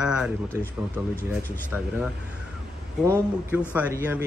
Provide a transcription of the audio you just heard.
Muita gente perguntando no direct do Instagram como que eu faria a minha.